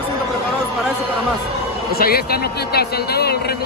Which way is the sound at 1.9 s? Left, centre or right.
Left.